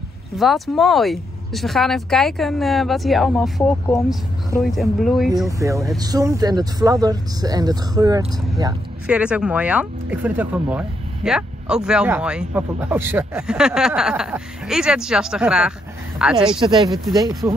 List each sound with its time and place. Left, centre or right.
0.4 s speech: centre
5.6 s speech: centre
16.5 s speech: centre